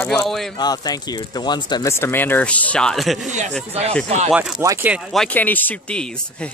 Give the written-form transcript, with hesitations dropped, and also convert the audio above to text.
Oh, thank you. The ones that Mr. Mander shot. Yes, because I got 5. Why can't he shoot these?